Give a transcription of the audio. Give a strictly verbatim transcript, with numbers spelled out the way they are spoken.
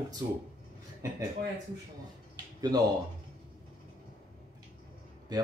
Guckt zu. Treuer Zuschauer. Genau. Wer